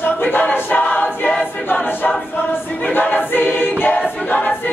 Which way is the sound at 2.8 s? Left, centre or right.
Left.